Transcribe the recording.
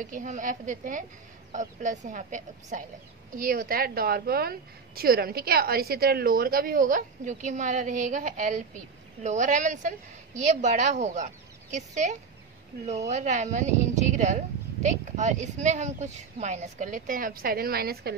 कि हम एफ देते हैं और प्लस यहाँ पे एप्सिलॉन, ये होता है डॉर्बन थ्योरम, ठीक है। और इसी तरह लोअर का भी होगा जो कि हमारा रहेगा LP, lower Riemann सम, ये बड़ा होगा किससे, लोअर राइमन इंटीग्रल, ठीक। और इसमें हम कुछ माइनस कर लेते हैं, एप्सिलॉन माइनस कर।